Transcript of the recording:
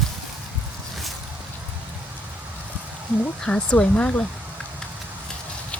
โอ้ขาสวยมากเลย